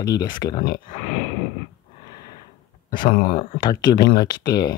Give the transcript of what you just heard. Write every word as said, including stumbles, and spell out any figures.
りですけどね。その宅急便が来て、